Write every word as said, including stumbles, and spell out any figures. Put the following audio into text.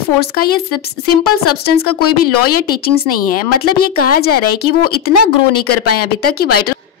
Force का या simple substance का कोई भी लॉ या टीचिंग्स नहीं है। मतलब ये कहा जा रहा है कि वो इतना ग्रो नहीं कर पाए अभी तक कि वाइटल।